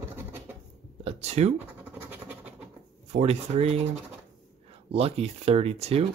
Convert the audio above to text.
A 2, 43, lucky 32.